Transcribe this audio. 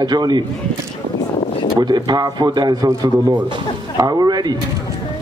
Journey with a powerful dance unto the Lord. Are we ready?